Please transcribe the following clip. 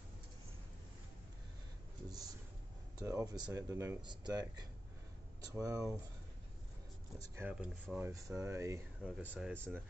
This is obviously it denotes deck 12. It's cabin 530. Like I say, it's in a